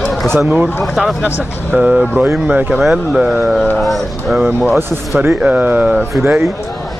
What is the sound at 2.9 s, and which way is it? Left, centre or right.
Speech, centre.